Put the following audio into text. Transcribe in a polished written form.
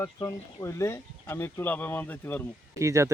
হইলে আমি একটু লাভবান যেতে পারবো। কি জাতের?